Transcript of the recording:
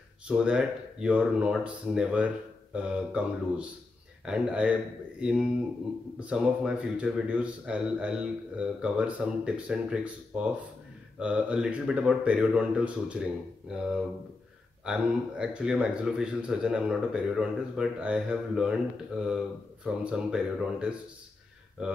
So that your knots never come loose. And in some of my future videos, I'll cover some tips and tricks of a little bit about periodontal suturing. I'm actually a maxillofacial surgeon, I'm not a periodontist, but I have learned from some periodontists.